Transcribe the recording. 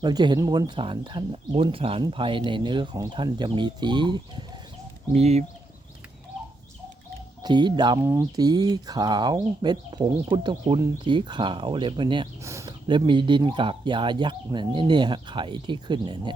เราจะเห็นมวลสารท่านมวลสารภายในเนื้อของท่านจะมีสี มี สีดำสีขาว เม็ดผงพุทธคุณสีขาวอะไรพวกนี้ แล้วมีดินกากยายักษ์เนี่ยฮะไข่ที่ขึ้นเนี่ย